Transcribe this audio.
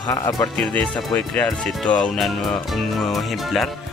A partir de esta puede crearse toda un nuevo ejemplar.